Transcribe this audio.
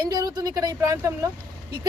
ఏం జరుగుతుంది ఇక్కడ ఈ ప్రాంతంలో? ఇక్కడ?